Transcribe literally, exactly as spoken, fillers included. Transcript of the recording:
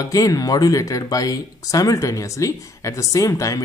Again modulated by simultaneously at the same time.